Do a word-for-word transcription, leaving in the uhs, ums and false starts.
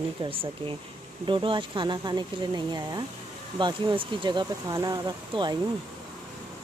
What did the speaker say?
नहीं कर सके। डोडो आज खाना खाने के लिए नहीं आया, बाकी मैं उसकी जगह पे खाना रख तो आई हूँ।